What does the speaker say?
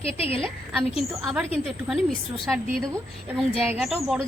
কেটে গেলে আমি কিন্তু আবার কিন্তু একটুখানি মিশ্র সার দিয়ে দেবো এবং জায়গাটাও বড়।